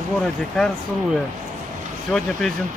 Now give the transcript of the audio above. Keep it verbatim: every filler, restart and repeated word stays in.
В городе Карлсруэ. Сегодня презентуем.